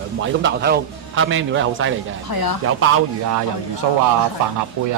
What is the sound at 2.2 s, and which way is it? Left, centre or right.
Speech, left.